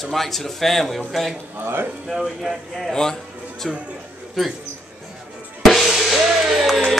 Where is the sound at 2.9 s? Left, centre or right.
Centre.